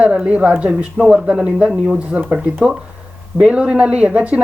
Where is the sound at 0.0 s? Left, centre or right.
Right.